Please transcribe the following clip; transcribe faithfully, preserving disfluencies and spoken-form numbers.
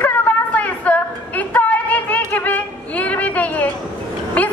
Kırılan sayısı iddia edildiği gibi yirmi değil. Biz